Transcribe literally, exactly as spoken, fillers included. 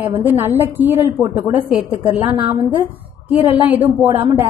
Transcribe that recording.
வந்து நல்ல கீரல் போட்டு கூட சேர்த்துக்கலாம். நான் வந்து கீரெல்லாம் எதுவும் போடாமல்.